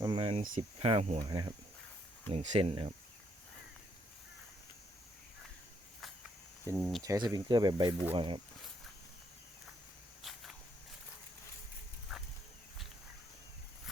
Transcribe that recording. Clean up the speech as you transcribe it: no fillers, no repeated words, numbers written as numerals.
ประมาณ15หัวนะครับ1เส้นนะครับ เป็นใช้สปริงเกอร์แบบใบบัวนะครับ